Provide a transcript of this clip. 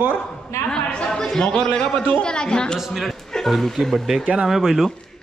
मोकर लेगा पतू? 10 मिनट। पहलू की बर्थडे, क्या नाम है पहलू?